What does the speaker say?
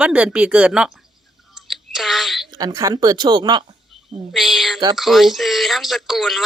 วันเดือนปีเกิดเนาะ จ้า อันขันเปิดโชคเนาะ แม่น กับ ขอชื่อนามสกุล